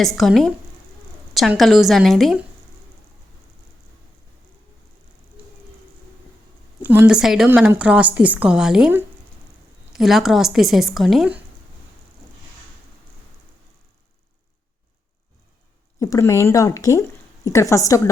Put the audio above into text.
చేసుకొని చంక లూజ్ అనేది ముందు సైడు మనం క్రాస్ తీసుకోవాలి. ఇలా క్రాస్ తీసేసుకొని ఇప్పుడు మెయిన్ డాట్కి ఇక్కడ ఫస్ట్ ఒక